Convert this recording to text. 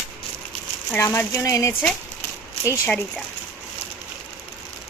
আর আমার জন্য এনেছে এই শাড়িটা।